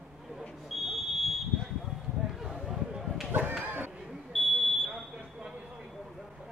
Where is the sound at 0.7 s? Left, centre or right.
Centre.